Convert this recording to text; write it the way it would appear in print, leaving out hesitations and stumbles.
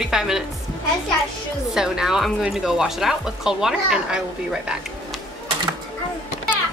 45 minutes. So now I'm going to go wash it out with cold water and I will be right back.